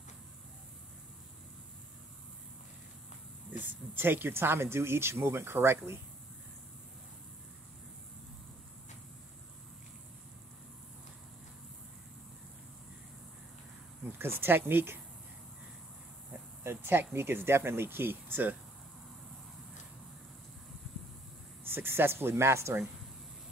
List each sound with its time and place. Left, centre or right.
3.6 s speech: right
14.1 s speech: right
16.6 s speech: right
21.6 s speech: right